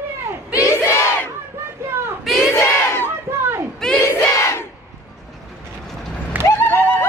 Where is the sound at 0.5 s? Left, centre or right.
Left.